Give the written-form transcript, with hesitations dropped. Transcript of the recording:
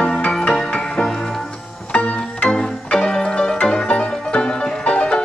(no speech)